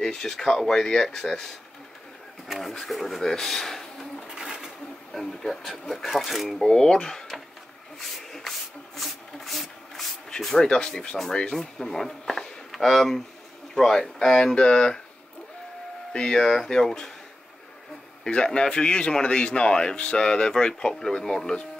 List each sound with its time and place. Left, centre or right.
0.0 s a man's voice: centre
2.4 s speech: centre
2.7 s filing: centre
5.1 s speech: centre
6.6 s speech: centre
8.0 s a sound: centre
10.4 s a man's voice: centre
16.1 s a man's voice: centre
18.3 s a man's voice: centre